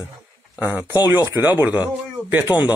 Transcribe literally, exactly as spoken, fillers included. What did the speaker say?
Hə, pol yoxdur da burada. Yox, yox. Betondur.